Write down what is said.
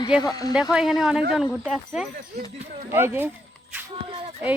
দেখো এখানে অনেকজন ঘুরতে আসছে। এই যে।